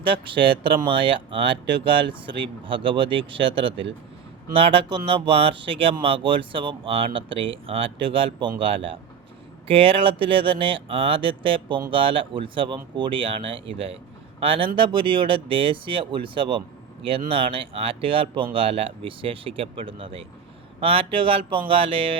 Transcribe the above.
ക്ഷേത്രമായ ആറ്റുകാൽ ശ്രീ ഭഗവതി ക്ഷേത്രത്തിൽ നടക്കുന്ന വാർഷിക മഹോത്സവം ആണത്രേ ആറ്റുകാൽ പൊങ്കാല. കേരളത്തിലെ തന്നെ ആദ്യത്തെ പൊങ്കാല ഉത്സവം കൂടിയാണ് ഇത്. അനന്തപുരിയുടെ ദേശീയ ഉത്സവം എന്നാണ് ആറ്റുകാൽ പൊങ്കാല വിശേഷിക്കപ്പെടുന്നത്. ആറ്റുകാൽ പൊങ്കാലയെ.